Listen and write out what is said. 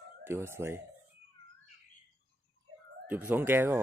ถือว่าสวย จุดประสงค์แกก็